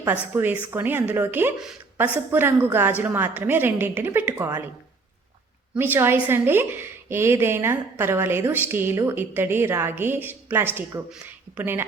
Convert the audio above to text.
పసుపు వేసుకొని అందులోకి పసుపు రంగు గాజులు మాత్రమే రెండింటిని పెట్టుకోవాలి. మీ చాయిస్ అండి, ఏదైనా పర్వాలేదు, స్టీలు, ఇత్తడి, రాగి, ప్లాస్టిక్. ఇప్పుడు నేను